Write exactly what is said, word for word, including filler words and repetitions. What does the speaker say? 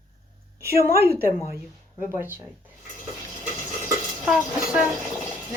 Що маю, те маю. Вибачайте. Так, все.